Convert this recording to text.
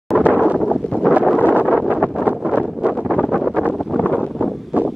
(no speech)